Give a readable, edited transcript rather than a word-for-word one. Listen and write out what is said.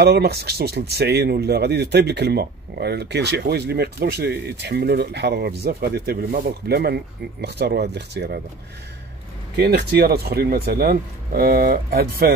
الحرارة ما خصكش توصل 90 ولا غادي يطيب لك الماء. كاين شي حوايج اللي ما يقدروش يتحملوا الحرارة بزاف، غادي يطيب الماء، donc بلا ما نختاروا هذا الاختيار هذا. كاين اختيارات اخرين، مثلا هاد.